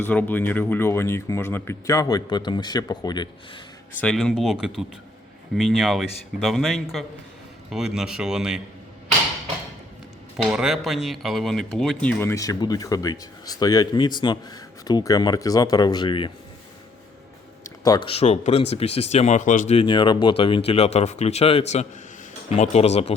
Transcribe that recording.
Зроблені, регульовані, їх можна підтягувати, тому ще походять. Сайлентблоки тут мінялись давненько. Видно, що вони порепані, але вони плотні, вони ще будуть ходити. Стоять міцно, втулки амортизатора живі. Так, що, в принципі, система охлаждения, работа, вентилятор включається, мотор запускається.